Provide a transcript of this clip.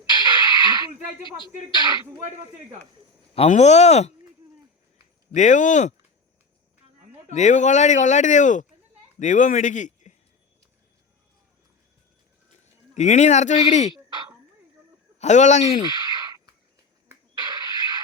അമ്മോ ദേവു, ദേവു കൊള്ളാടി കൊള്ളാടി ദേവു, ദേവു മിടുക്കി. കിങ്ങിണി നിറച്ചൊഴിക്കടി, അത് കൊള്ളാം കിങ്ങിണി.